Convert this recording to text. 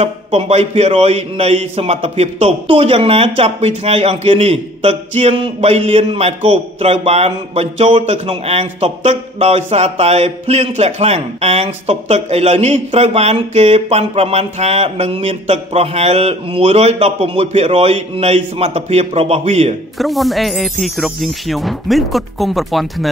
98%នៃសមត្ថភាពផ្ទុក។ ទោះយ៉ាងណាចាប់ពីថ្ងៃអង្គារនេះទឹកជាង3លានម៉ែត្រគូបត្រូវបានបញ្ចូលទៅក្នុងអាងស្តុកទឹកដោយសារតែភ្លៀងធ្លាក់ខ្លាំង។ អាងស្តុកទឹកឥឡូវនេះត្រូវបានគេប៉ាន់ប្រមាណថានឹងមានទឹកប្រហែល116%នៃសមត្ថភាពរបស់វា។ ក្រុមហ៊ុន AAP គ្រប់យើងខ្ញុំមានផ្គត់ផ្គង់ប្រព័ន្ធធ្នើ។